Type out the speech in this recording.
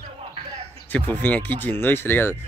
Tipo, vim aqui de noite, tá ligado?